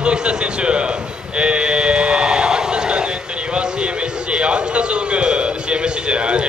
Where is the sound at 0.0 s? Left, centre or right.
Right.